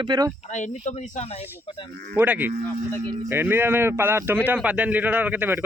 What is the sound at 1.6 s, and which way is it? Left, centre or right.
Speech, left.